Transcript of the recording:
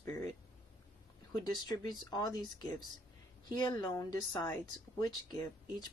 Spirit, who distributes all these gifts. He alone decides which gift each